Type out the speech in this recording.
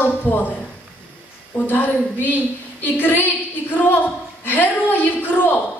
Поле. Ударив бій, і крик, і кров, героїв кров.